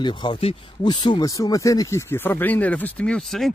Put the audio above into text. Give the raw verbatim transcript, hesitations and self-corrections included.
خاوتي. والسومه السومه ثاني كيف كيف أربعين ألف وستمية وتسعين.